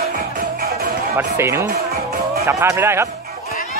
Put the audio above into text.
วัดสิงห์ จับพลาดไม่ได้ครับ